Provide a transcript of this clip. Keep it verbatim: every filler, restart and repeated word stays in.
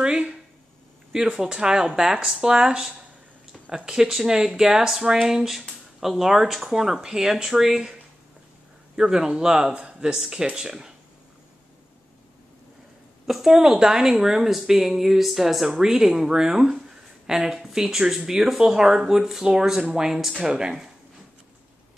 Beautiful tile backsplash, a KitchenAid gas range, a large corner pantry. You're gonna love this kitchen. The formal dining room is being used as a reading room, and it features beautiful hardwood floors and wainscoting.